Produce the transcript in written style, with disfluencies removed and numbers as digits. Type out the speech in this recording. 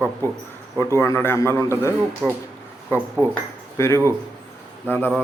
Cup ఓ 200 ml ఉంటుంది. ఒక cup పెరుగు, దాని తర్వాత.